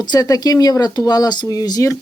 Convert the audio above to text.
Це таким я врятувала свою зірку.